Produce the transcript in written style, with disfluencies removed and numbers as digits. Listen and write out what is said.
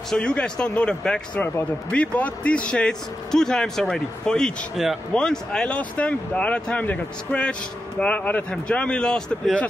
So you guys don't know the backstory about them. We bought these shades 2 times already for each. Yeah. Once I lost them, the other time they got scratched, the other time Jeremy lost them. It's just